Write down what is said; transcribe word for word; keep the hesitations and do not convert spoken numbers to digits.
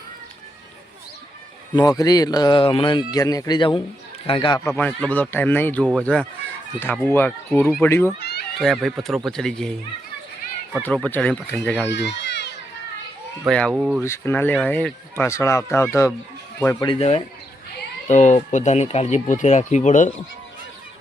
નોકરી, એટલે હમણાં ઘેર નીકળી જાઉં, કારણ કે આપણા પણ એટલો બધો ટાઈમ નહીં. જોવો હોય તો ધાબુ આ કોરું પડ્યું હોય તો આ ભાઈ પથ્થરો પર ચડી જાય, પથ્થરો પર ચડીને પતંગ ચગાવી દઉં. ભાઈ, આવું રિસ્ક ના લેવાય, પાછળ આવતા આવતા ભોય પડી જવાય. તો પોતાની કાળજી પોતે રાખવી પડે.